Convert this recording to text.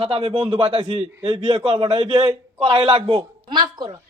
সাথে আমি বন্ধু পাইতাছি, এই বিয়ে করবো না, এই বিয়ে করাই লাগবো। মাফ করো।